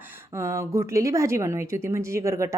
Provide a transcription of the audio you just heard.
घोटलेली भाजी बनवायची होती, म्हणजे जी गरगटा.